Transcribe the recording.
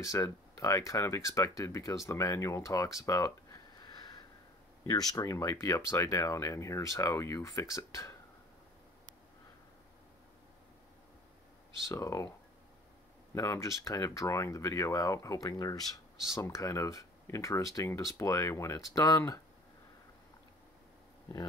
Said, I kind of expected, because the manual talks about your screen might be upside down and here's how you fix it. So now I'm just kind of drawing the video out, hoping there's some kind of interesting display when it's done.